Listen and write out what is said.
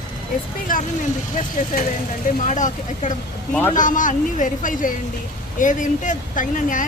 SP గారిని మేము request చేసేది ఏంటంటే, ఇక్కడ వీలునామా అన్నీ వెరిఫై చేయండి, ఏది ఉంటే తగిన న్యాయం.